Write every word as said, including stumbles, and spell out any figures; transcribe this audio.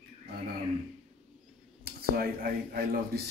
And um, so I, I, I love this.